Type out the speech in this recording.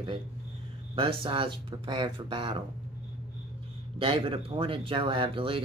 Both sides prepared for battle. David appointed Joab to lead